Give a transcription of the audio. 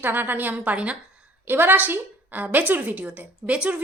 টানাটানি আমি পারি না। এবার আসি বেচুর ভিডিওতে। বেচুর।